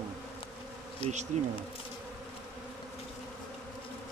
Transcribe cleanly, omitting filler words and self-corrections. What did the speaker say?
Değiştireyim hemen.